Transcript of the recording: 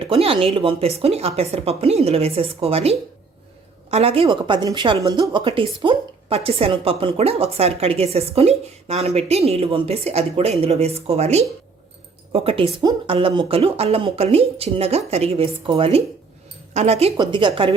పెట్టుకొని ఆ నీళ్లు వంపేసుకొని ఆ పెసరపప్పుని ఇందులో వేసేసుకోవాలి. అలాగే ఒక 10 నిమిషాల ముందు 1 టీ స్పూన్ పచ్చిశనగపప్పును కూడా ఒకసారి కడిగేసేసుకొని నానబెట్టి నీళ్లు వంపేసి అది కూడా ఇందులో వేసుకోవాలి. 1 టీ స్పూన్ అల్లం ముక్కల్ని చిన్నగా తరిగి వేసుకోవాలి. అలాగే కొద్దిగా.